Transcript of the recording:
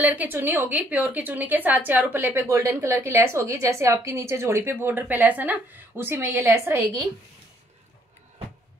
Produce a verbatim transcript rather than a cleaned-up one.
Colour की चुन्नी होगी, प्योर की चुन्नी के साथ चारों पल्ले पे गोल्डन कलर की लेस होगी। जैसे आपकी नीचे जोड़ी पे बॉर्डर पे लेस है ना, उसी में ये लेस रहेगी।